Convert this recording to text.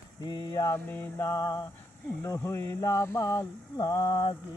আমি না লইলাম আল্লাহ।